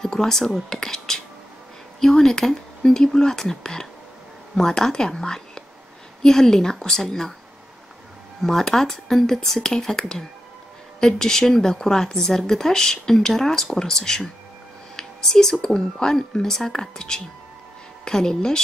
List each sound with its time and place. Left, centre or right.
0.0 s speech: centre
8.4 s speech: centre
15.0 s a sound: centre
15.6 s speech: centre